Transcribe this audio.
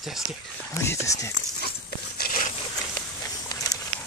That stick. I'm gonna get the stick.